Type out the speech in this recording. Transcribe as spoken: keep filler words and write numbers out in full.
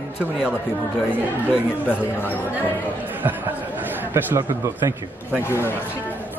Too many other people doing it and doing it better than I would, probably. Best of luck with the book. Thank you. Thank you very much.